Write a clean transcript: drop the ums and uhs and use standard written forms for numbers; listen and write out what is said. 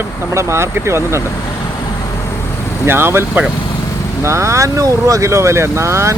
നമ്മുടെ മാർക്കറ്റിൽ വന്നിട്ടുണ്ട്. ഞാവൽപ്പഴം 400 രൂപ കിലോ വിലയാണ്.